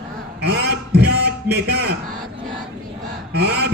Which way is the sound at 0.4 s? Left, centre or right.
Right.